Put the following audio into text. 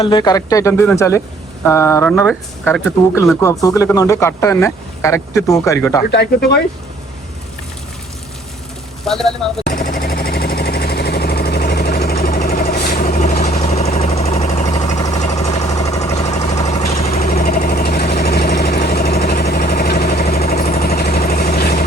കറക്റ്റായിട്ട് എന്തെന്ന് വെച്ചാൽ റണ്ണർ കറക്റ്റ് തൂക്കിൽ നിൽക്കും. തൂക്കിൽ നിൽക്കുന്നതുകൊണ്ട് കട്ട തന്നെ കറക്റ്റ് തൂക്കായിരിക്കും കേട്ടോ.